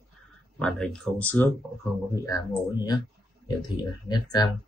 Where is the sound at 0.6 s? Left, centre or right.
Centre.